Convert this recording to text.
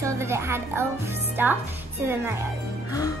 Saw that it had elf stuff, so then I opened it.